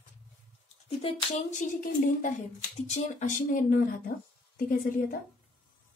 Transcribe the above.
तिथे चेनची जी काही लेंथ आहे, ती चेन अशी नाही न राहता ती काय झाली आता?